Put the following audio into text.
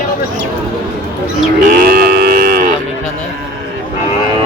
এখানে।